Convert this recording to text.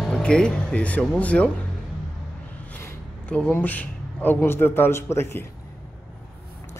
Ok? Esse é o museu. Então vamos a alguns detalhes por aqui.